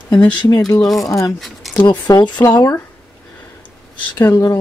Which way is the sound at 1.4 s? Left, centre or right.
Centre.